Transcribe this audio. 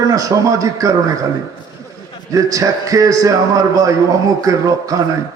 না সামাজিক কারণে খালি, যে ছ্যাক খেয়েছে আমার ভাই অমুকের রক্ষা নাই।